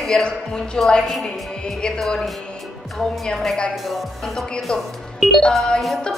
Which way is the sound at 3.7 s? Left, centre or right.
Centre.